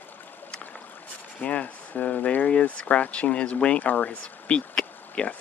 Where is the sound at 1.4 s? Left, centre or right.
Left.